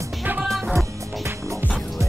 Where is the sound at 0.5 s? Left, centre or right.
Centre.